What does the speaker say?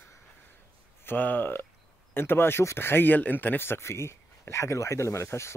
فانت بقى شوف، تخيل انت نفسك في إيه، الحاجة الوحيدة اللي ما لقيتهاش.